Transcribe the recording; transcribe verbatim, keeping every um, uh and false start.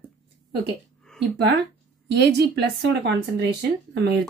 Okay, இப்போ AG ப்ளஸ்ஸோட concentration நம்ம.